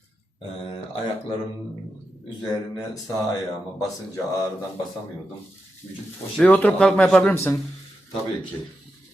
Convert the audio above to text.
Ayaklarım üzerine sağ ayağıma basınca ağrıdan basamıyordum. Vücut o şekilde Bir oturup kalkma yapabilir misin? Tabii ki.